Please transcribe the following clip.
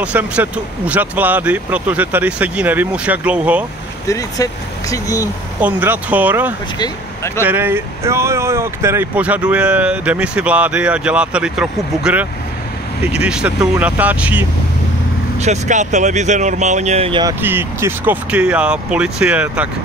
Jsem před úřad vlády, protože tady sedí nevím už jak dlouho. 43 dní. Ondra Thor, Počkej, který požaduje demisi vlády a dělá tady trochu bugr, i když se tu natáčí Česká televize normálně, nějaký tiskovky a policie, tak.